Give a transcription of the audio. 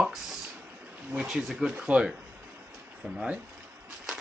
Which is a good clue for me.